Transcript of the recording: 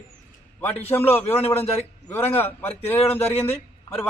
వాటి విషయంలో వివరణ ఇవ్వడం వివరంగా వారికి తెలియజేయడం జరిగింది. మరి.